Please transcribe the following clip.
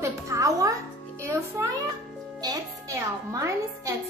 The Power Air Fryer XL. Mine is